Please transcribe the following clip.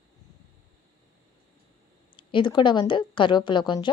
இது கூட வந்து கருவேப்பிலை கொஞ்சம்.